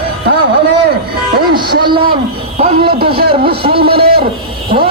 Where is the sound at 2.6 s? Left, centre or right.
Right.